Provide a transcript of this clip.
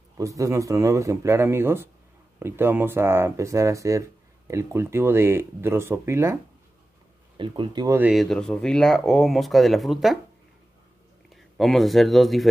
Pues este es nuestro nuevo ejemplar, amigos. Ahorita vamos a empezar a hacer el cultivo de Drosophila. El cultivo de Drosophila o mosca de la fruta. Vamos a hacer dos diferentes.